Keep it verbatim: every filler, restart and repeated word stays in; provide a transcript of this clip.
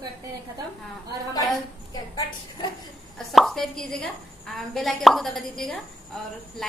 करते हैं खत्म। हाँ। और हमारे और सब्सक्राइब कीजिएगा, बेल आइकन को दबा दीजिएगा और।